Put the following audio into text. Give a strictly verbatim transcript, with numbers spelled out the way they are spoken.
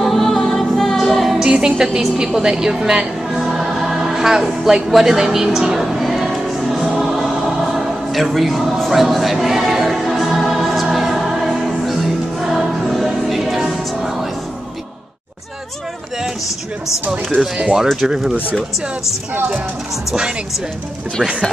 Do you think that these people that you've met, how, like, what do they mean to you? Every friend that I've made here has made a really big difference in my life. So it's right over there, it just drips while we play. There's water dripping from the ceiling. So it just came down because it's raining today. It's rain.